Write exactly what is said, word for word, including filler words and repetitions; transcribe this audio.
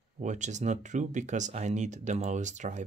Which is not true because I need the mouse driver.